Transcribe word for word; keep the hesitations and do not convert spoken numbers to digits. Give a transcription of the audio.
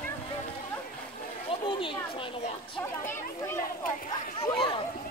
What movie are you trying to watch? Yeah.